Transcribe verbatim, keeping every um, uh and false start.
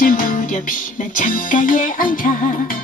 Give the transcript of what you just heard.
무렵이면 창가에 앉아.